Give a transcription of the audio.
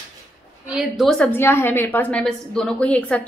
ये दो सब्जियां हैं मेरे पास, मैं बस दोनों को ही एक साथ।